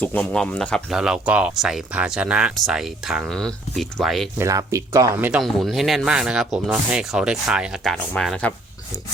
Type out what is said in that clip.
สุกงอมๆนะครับ แล้วเราก็ใส่ภาชนะใส่ถังปิดไว้ เวลาปิดก็ไม่ต้องหมุนให้แน่นมากนะครับ ผมเนาะให้เขาได้คายอากาศออกมานะครับ